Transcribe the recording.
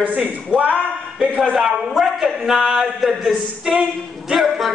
Seats. Why? Because I recognize the distinct difference.